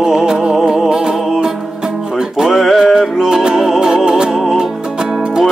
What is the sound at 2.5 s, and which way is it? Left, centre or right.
Music, centre.